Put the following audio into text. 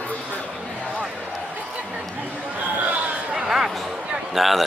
Now the